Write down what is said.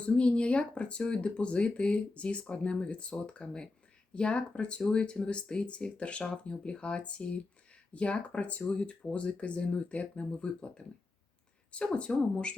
Розуміння, як працюють депозити зі складними відсотками, як працюють інвестиції в державні облігації, як працюють позики з ануїтетними виплатами. Всьому цьому можна